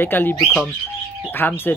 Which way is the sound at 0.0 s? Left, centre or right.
Left.